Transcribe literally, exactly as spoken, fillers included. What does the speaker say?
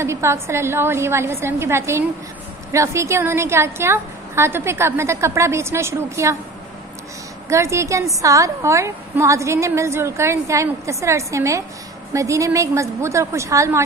नबी पाक सल्लल्लाहु अलैहि वसल्लम के बेहतरीन रफ़ीक है। उन्होंने क्या किया, हाथों पे मतलब कपड़ा बेचना शुरू किया। गर्ज ये कि अंसार और मुहाजिरीन ने मिलजुल कर इंतहाई मुख्तसर अरसे में मदीने में एक मजबूत और खुशहाल।